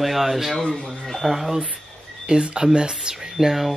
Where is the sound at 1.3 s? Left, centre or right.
Centre.